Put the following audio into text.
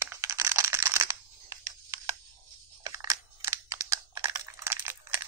(no speech)